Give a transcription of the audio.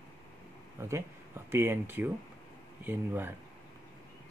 Okay, of P and Q in 1.